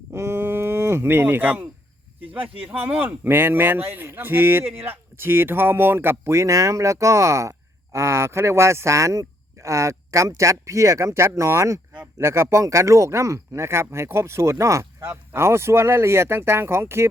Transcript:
นี่นี่ครับ ต้องฉีดมาฉีดฮอร์โมน แมนแมน ต่อไปนี่น้ำ ฉีด แฮปปี้นี่ละ ฉีดฮอร์โมนกับปุ๋ยน้ำแล้วก็เขาเรียกว่าสารกำจัดเพลี้ยกำจัดหนอน ครับ แล้วก็ป้องกันโรคนำนะครับ ให้ครบสูตรเนาะ ครับ เอาส่วนรายละเอียดต่างๆของคลิป